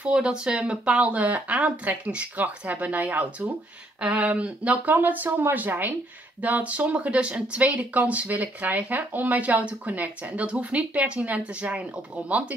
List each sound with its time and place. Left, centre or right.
0.0 s speech: centre